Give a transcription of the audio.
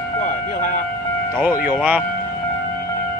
哇，你有拍吗？哦，有吗？